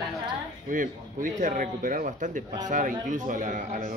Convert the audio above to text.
Muy bien, pudiste recuperar bastante, pasar incluso a la